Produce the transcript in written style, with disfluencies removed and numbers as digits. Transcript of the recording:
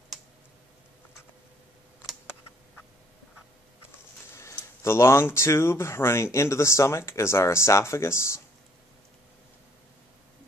The long tube running into the stomach is our esophagus.